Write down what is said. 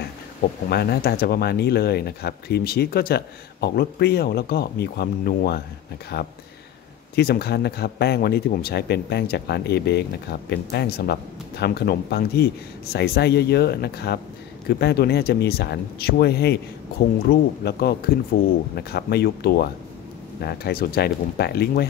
อบออกมาหน้าตาจะประมาณนี้เลยนะครับครีมชีสก็จะออกรสเปรี้ยวแล้วก็มีความนัวนะครับ ที่สำคัญนะครับแป้งวันนี้ที่ผมใช้เป็นแป้งจากร้าน A-Bake นะครับเป็นแป้งสำหรับทำขนมปังที่ใส่ไส้เยอะๆนะครับคือแป้งตัวนี้จะมีสารช่วยให้คงรูปแล้วก็ขึ้นฟูนะครับไม่ยุบตัว นะใครสนใจเดี๋ยวผมแปะลิงก์ไว้